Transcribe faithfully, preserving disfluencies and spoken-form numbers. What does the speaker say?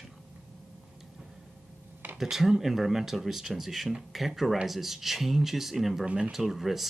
The term environmental risk transition characterizes changes in environmental risk.